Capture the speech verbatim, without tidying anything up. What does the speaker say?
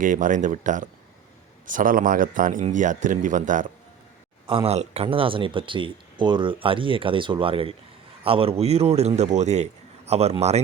மறைந்து விட்டார். சடலமாகத்தான் இந்தியா திரும்பி வந்தார். ஆனால் கண்ணதாசனை பற்றி ஒரு அரிய கதை சொல்வார்கள். அவர் உயிரோடு இருந்தபோதே அவர் மறைந்த.